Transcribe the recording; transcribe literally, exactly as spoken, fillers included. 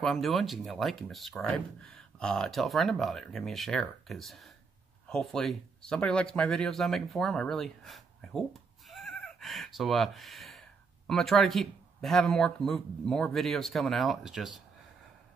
What I'm doing, just give me a like, give me a subscribe, uh, tell a friend about it, or give me a share, because hopefully somebody likes my videos I'm making for them. I really, I hope. So uh, I'm gonna try to keep having more more videos coming out. It's just